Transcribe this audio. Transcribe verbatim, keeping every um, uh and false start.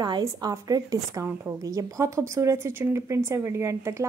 Price after discount होगी। ये बहुत खूबसूरत से चुनरी प्रिंट्स है। वीडियो एंड तक।